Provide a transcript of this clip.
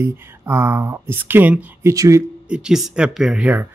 skin, it is appear here.